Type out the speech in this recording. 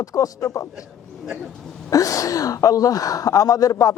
কষ্ট পাচ্ছে। আল্লাহ আমাদের পাপে।